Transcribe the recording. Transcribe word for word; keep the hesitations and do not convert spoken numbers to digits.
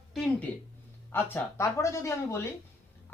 তিনটে। আচ্ছা, তারপরে যদি আমি বলি।